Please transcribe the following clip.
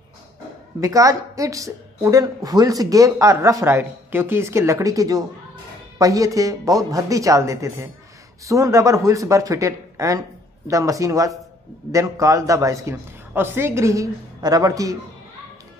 Because its wooden wheels gave a rough ride, क्योंकि इसके लकड़ी के जो पहिए थे बहुत भद्दी चाल देते थे। Soon rubber wheels were fitted and the machine was then called the bicycle. और शीघ्र ही रबड़ की।